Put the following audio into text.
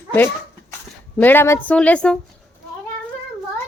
મેળામાં શું લેશું?